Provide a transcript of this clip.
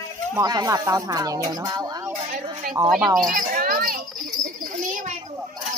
เหมาะสำหรับเตาถ่านอย่างเดียวเนาะ อ๋อเบา